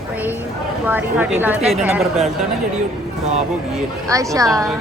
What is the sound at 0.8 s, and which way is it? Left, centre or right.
A woman's voice, centre.